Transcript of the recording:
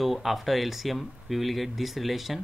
So after LCM we will get this relation.